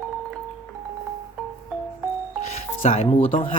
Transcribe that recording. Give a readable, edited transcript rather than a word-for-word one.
สายมูต้องให